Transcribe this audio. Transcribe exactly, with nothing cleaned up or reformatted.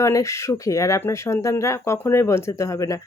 অনেক সুখী, আর আপনার সন্তানরা কখনোই বঞ্চিত হবে না।